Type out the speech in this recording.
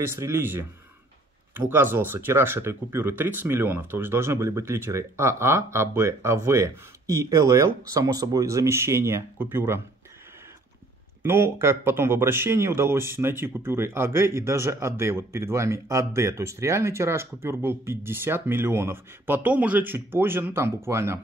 Пресс-релизе указывался тираж этой купюры 30 миллионов, то есть должны были быть литеры АА, АБ, АВ и ЛЛ, само собой, замещение купюра. Но, как потом в обращении удалось найти купюры АГ и даже АД. Вот перед вами АД, то есть реальный тираж купюр был 50 миллионов. Потом уже чуть позже, ну там буквально